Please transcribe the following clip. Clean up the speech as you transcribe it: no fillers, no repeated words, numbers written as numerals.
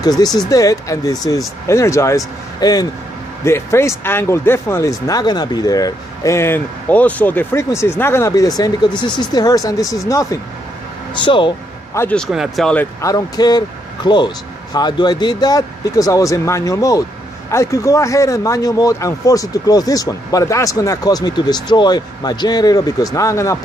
Because this is dead and this is energized, and the phase angle definitely is not gonna be there, and also the frequency is not gonna be the same because this is 60 hertz and this is nothing. So I'm just gonna tell it, I don't care, close. How do I did that? Because I was in manual mode. I could go ahead in manual mode and force it to close this one, but that's gonna cause me to destroy my generator because now I'm gonna